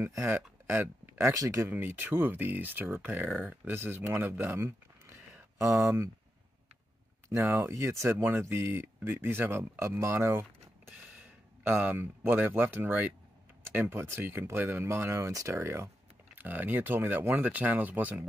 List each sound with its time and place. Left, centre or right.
0.0 s speech: right
0.3 s speech: right
1.7 s speech: right
3.6 s speech: right
7.2 s speech: right
11.6 s speech: right
16.3 s speech: right